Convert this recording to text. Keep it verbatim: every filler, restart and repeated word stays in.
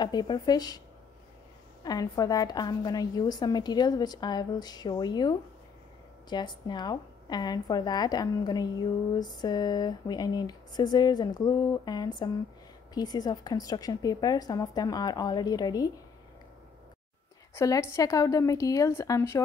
A paper fish, and for that I'm gonna use some materials which I will show you just now. And for that I'm gonna use uh, we I need scissors and glue and some pieces of construction paper. Some of them are already ready. So let's check out the materials. I'm sure